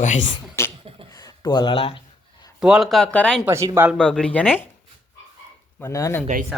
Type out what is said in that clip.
Guys, ટોલડા toll કરાય ને પછી બાલ બગડી જાય ને મને ને ગાઈસ.